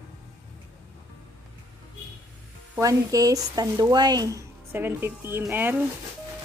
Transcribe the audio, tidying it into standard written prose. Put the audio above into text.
One case Tanduay, 750 ml.